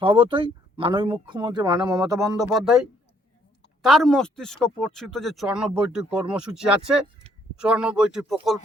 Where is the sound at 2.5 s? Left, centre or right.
Centre.